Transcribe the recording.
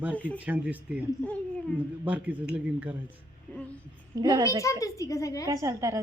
बारकी छान दिसते, मग बारकीचं लगीन करायचं. मम्मी छान दिसते का सगळ्या? कशाला तर.